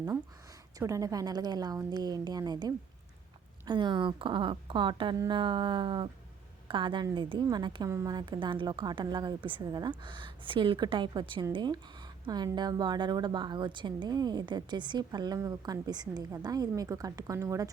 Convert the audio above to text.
చూడండి ఫైనల్గా ఎలా ఉంది ఏంటి అనేది. కాటన్ కాదండి ఇది, మనకి దాంట్లో కాటన్ లాగా చూపిస్తుంది కదా, సిల్క్ టైప్ వచ్చింది. అండ్ బార్డర్ కూడా బాగా వచ్చింది. ఇది వచ్చేసి పళ్ళు మీకు కనిపిస్తుంది కదా, ఇది మీకు కట్టుకొని కూడా.